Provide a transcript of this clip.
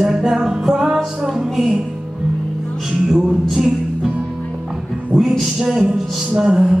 Sat down across from me. She ordered tea. We exchanged a smile.